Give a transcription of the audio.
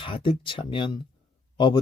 가득 차면 of.